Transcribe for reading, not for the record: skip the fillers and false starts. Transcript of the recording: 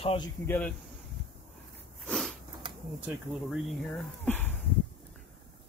Hot as you can get it. We'll take a little reading here.